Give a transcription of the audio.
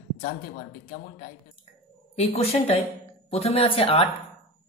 জানতে পারবে কেমন টাইপের। এই কোশ্চেনটায় প্রথমে আছে 8।